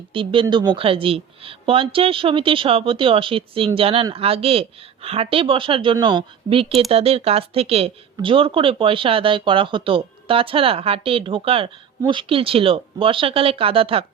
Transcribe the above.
দিব্যেন্দু মুখার্জি। পঞ্চায়েত সমিতির সভাপতি অসিত সিং জানান, আগে হাটে বসার জন্য বিক্রেতাদের কাছ থেকে জোর করে পয়সা আদায় করা হতো। তাছাড়া হাটে ঢোকার মুশকিল ছিল, বর্ষাকালে কাদা থাকত।